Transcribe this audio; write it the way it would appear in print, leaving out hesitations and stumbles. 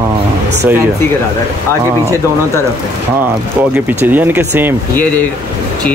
हाँ सही है। फैंसी गरारा आगे पीछे दोनों तरफ है। हाँ तो आगे पीछे यानी कि सेम। ये चीज।